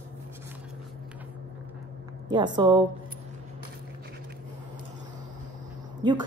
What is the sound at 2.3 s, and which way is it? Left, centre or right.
Speech, centre.